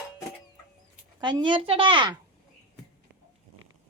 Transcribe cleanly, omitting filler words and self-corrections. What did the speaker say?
കഞ്ഞിരട്ടടാ.